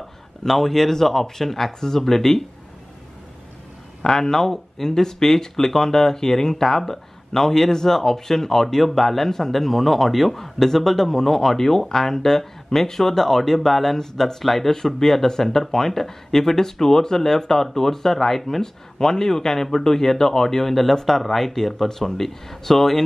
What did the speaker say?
Now here is the option accessibility, and now in this page click on the hearing tab. Now here is the option audio balance and then mono audio. Disable the mono audio and make sure the audio balance, that slider should be at the center point. If it is towards the left or towards the right means only you can able to hear the audio in the left or right earbuds only. So in